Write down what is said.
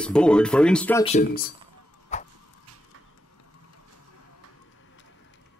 Board for instructions.